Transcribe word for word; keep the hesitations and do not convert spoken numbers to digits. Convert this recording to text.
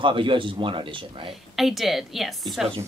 But you had just one audition, right? I did, yes. So.